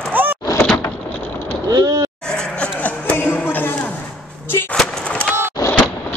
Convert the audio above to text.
Hey, who put that on there?